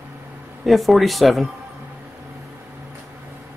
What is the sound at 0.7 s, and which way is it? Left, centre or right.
Speech, centre.